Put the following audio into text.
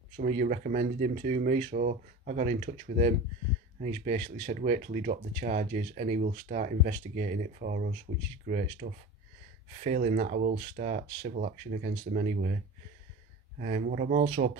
Some of you recommended him to me, so I got in touch with him, and he's basically said wait till he dropped the charges and he will start investigating it for us, which is great stuff. Failing that, I will start civil action against them anyway. What I'm also